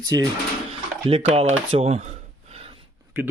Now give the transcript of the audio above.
Ці лекала цього.